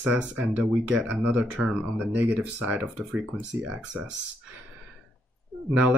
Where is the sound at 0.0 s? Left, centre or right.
Centre.